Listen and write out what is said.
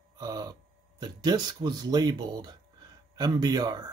The disc was labeled MBR.